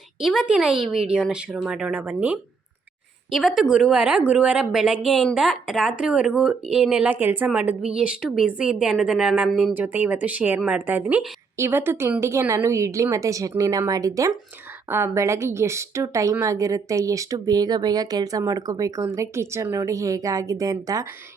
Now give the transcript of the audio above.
ಇವತ್ತಿನ ಈ ವಿಡಿಯೋನ ಶುರು ಮಾಡೋಣ ಬನ್ನಿ. ಇವತ್ತು ಗುರುವಾರ. ಗುರುವಾರ ಬೆಳಗ್ಗೆಯಿಂದ ರಾತ್ರಿವರೆಗೂ ಏನೆಲ್ಲ ಕೆಲಸ ಮಾಡಿದ್ವಿ, ಎಷ್ಟು ಬ್ಯುಸಿ ಇದ್ದೆ ಅನ್ನೋದನ್ನು ನಾನು ನಿಮ್ಮ ಜೊತೆ ಇವತ್ತು ಶೇರ್ ಮಾಡ್ತಾ ಇದ್ದೀನಿ. ಇವತ್ತು ತಿಂಡಿಗೆ ನಾನು ಇಡ್ಲಿ ಮತ್ತು ಚಟ್ನಿನ ಮಾಡಿದ್ದೆ. ಬೆಳಗ್ಗೆ ಎಷ್ಟು ಟೈಮ್ ಆಗಿರುತ್ತೆ, ಎಷ್ಟು ಬೇಗ ಬೇಗ ಕೆಲಸ ಮಾಡ್ಕೋಬೇಕು ಅಂದರೆ ಕಿಚನ್ ನೋಡಿ ಹೇಗಾಗಿದೆ ಅಂತ.